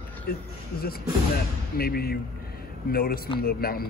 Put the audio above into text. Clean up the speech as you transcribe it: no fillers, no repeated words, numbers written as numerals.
Is this something that maybe you noticed from the mountain?